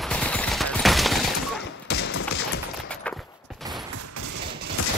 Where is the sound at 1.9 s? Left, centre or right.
Left.